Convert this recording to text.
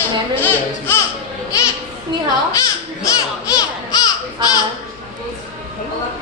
Mandarin? 你好。